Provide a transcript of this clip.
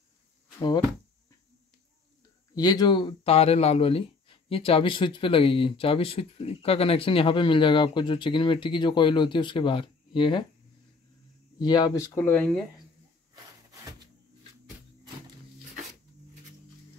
और ये जो तार है लाल वाली, ये चाबी स्विच पे लगेगी। चाबी स्विच का कनेक्शन यहाँ पे मिल जाएगा आपको, जो चिकन मिट्टी की जो कॉइल होती है उसके बाहर ये है। ये आप इसको लगाएंगे।